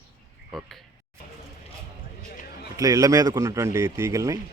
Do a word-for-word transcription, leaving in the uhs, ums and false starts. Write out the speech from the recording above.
Okay, ఇట్లా ఇళ్ళ మీదకు ఉన్నటువంటి తీగల్ని.